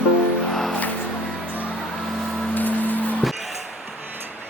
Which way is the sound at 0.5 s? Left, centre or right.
Centre.